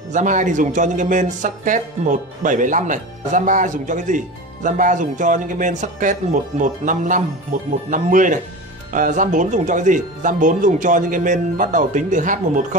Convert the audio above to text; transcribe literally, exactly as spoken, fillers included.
RAM hai thì dùng cho những cái main socket một bảy bảy lăm này. RAM ba dùng cho cái gì? RAM ba dùng cho những cái main socket một một năm năm, một một năm mươi này. À, RAM bốn dùng cho cái gì? RAM bốn dùng cho những cái main bắt đầu tính từ H một một không.